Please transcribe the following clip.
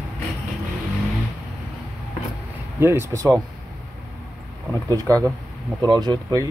E é isso, pessoal. Conector de carga Motorola G8 Play.